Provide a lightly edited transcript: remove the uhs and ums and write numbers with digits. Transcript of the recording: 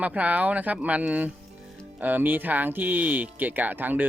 มะพร้าวนะครับมัน มีทางที่เกะกะทางเดิน